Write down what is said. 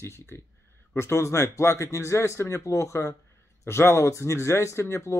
Психикой. Потому что он знает, плакать нельзя, если мне плохо, жаловаться нельзя, если мне плохо.